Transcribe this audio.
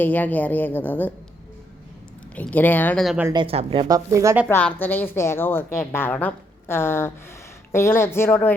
ചെയ്യാൻ കയറിയേക്കുന്നത്. ഇങ്ങനെയാണ് നമ്മളുടെ സംരംഭം. നിങ്ങളുടെ പ്രാർത്ഥനയും സ്നേഹവും ഒക്കെ ഉണ്ടാവണം. നിങ്ങൾ MC road വഴി.